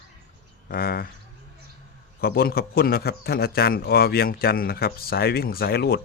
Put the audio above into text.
ขอบคุณนะครับท่านอาจารย์อเวียงจันทร์นะครับ สายวิ่งสายลูด